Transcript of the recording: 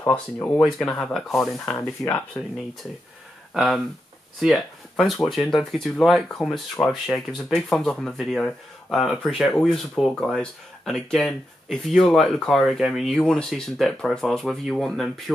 Plus, and you're always going to have that card in hand if you absolutely need to. So yeah, thanks for watching. Don't forget to like, comment, subscribe, share. Give us a big thumbs up on the video. Appreciate all your support, guys. And again, if you're like Lucario Gaming, you want to see some deck profiles, whether you want them pure